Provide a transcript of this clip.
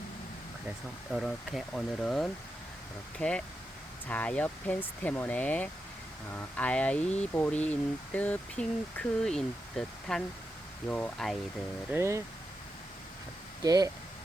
그래서 이렇게 오늘은 이렇게 자엽 펜스테몬의 아이보리인 듯 핑크인 듯한 요 아이들을 함께.